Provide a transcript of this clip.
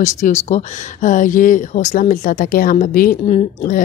थी, उसको ये हौसला मिलता था कि हम अभी।